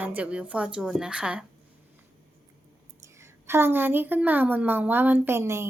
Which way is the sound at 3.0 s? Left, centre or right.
Right.